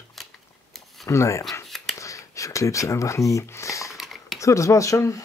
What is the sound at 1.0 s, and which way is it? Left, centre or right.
Speech, left.